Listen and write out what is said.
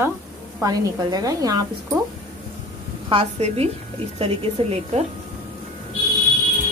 पानी निकल जाएगा। यहाँ आप इसको हाथ से भी इस तरीके से लेकर।